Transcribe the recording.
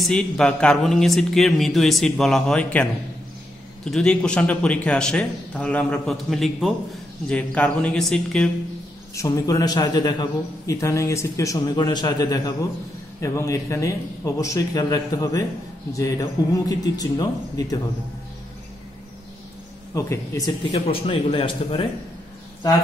Acid বা carbonic অ্যাসিডকে মৃদু acid বলা হয় কেন? তো যদি এই কোশ্চেনটা পরীক্ষায় আসে তাহলে আমরা প্রথমে লিখব যে কার্বনিক অ্যাসিডকে সমীকরণের সাহায্যে দেখাবো, ইথানোয়িক অ্যাসিডকে সমীকরণের সাহায্যে দেখাবো, এবং এখানে অবশ্যই খেয়াল রাখতে হবে যে এটা উভমুখী তীর চিহ্ন দিতে হবে। ওকে, অ্যাসিড থেকে প্রশ্ন এগুলোই আসতে পারে।